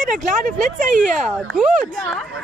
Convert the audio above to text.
Der kleine Flitzer hier. Gut. Ja.